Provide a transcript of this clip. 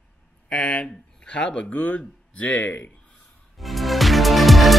And have a good day.